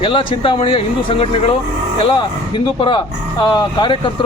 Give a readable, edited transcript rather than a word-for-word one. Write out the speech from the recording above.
ಎಲ್ಲ ಚಿಂತಾಮಣಿಯ ಹಿಂದೂ ಸಂಘಟನೆಗಳು, ಎಲ್ಲ ಹಿಂದೂ ಪರ ಕಾರ್ಯಕರ್ತರು.